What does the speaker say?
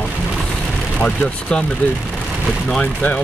Mountains. I just summited at 9,000.